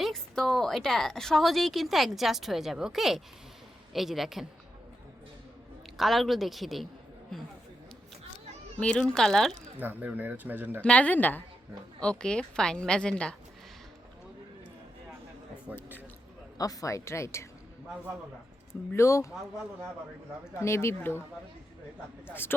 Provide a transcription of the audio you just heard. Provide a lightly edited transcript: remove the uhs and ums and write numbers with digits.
তো এটা সহজেই কিন্তু অ্যাডজাস্ট হয়ে যাবে। ওকে, এই যে দেখেন, কালারগুলো দেখিয়ে দিই। Maroon colour. না, মেরুন, এটা হচ্ছে magenta. Magenta, okay fine, magenta. Off white. Off white, right. Blue, navy blue.